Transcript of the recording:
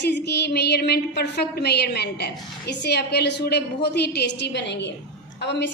की measurement perfect measurement है, इससे आपके लसूड़े बहुत ही टेस्टी बनेंगे। अब हम इस